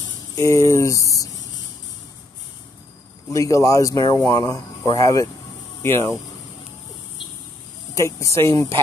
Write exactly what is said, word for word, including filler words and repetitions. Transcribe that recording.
is legalize marijuana or have it, you know, take the same path.